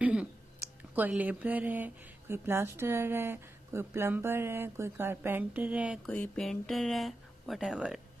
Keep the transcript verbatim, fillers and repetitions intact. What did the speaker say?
कोई लेबरर है, कोई प्लास्टरर है, कोई प्लम्बर है, कोई कारपेंटर है, कोई पेंटर है, व्हाटएवर।